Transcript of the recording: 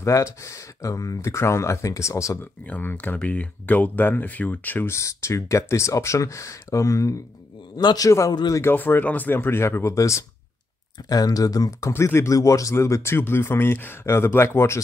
That. The crown, I think, is also gonna be gold then, if you choose to get this option. Not sure if I would really go for it. Honestly, I'm pretty happy with this. And the completely blue watch is a little bit too blue for me. The black watch is